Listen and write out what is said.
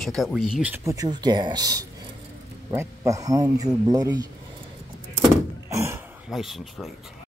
Check out where you used to put your gas. Right behind your bloody license plate.